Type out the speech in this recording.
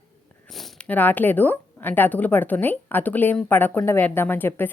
రావట్లేదు, అంటే అతుకులు పడుతున్నాయి. అతుకులు ఏం పడకుండా వేద్దామని చెప్పేసి.